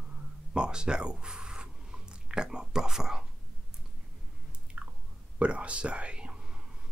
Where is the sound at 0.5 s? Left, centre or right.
Centre.